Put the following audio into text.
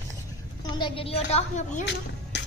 ہن جیہڑی اوہ ٹافیاں پئیاں نا۔